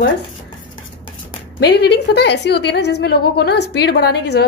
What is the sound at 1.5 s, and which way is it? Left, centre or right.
A woman's voice, left.